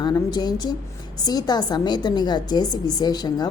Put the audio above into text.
స్నానం చేయించి సీతా సమేతునిగా చేసి విశేషంగా.